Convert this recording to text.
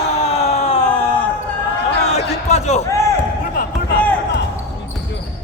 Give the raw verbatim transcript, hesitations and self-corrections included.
아, 김 빠져. 볼봐, 볼봐, 볼봐.